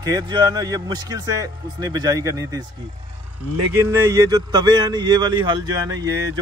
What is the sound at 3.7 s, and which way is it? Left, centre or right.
Speech, centre.